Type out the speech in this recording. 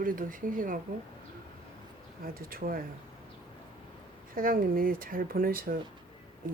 뿌리도 싱싱하고 아주 좋아요. 사장님이 잘 보내셔.